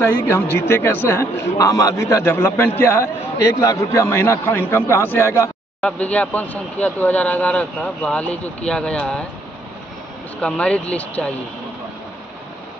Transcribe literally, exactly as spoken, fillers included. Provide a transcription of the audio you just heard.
चाहिए कि हम जीते कैसे हैं, आम आदमी का डेवलपमेंट क्या है, एक लाख रुपया महीना का इनकम कहाँ से आएगा। विज्ञापन संख्या दो हज़ार ग्यारह का बहाली जो किया गया है उसका मेरिट लिस्ट चाहिए।